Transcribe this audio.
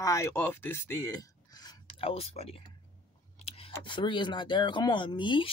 Off this stand. That was funny. 3 is not there. Come on, Meesh.